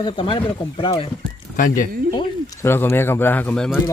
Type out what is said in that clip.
Hacer tamales, pero comprado, Canche. Solo comida comprada a comer, mano.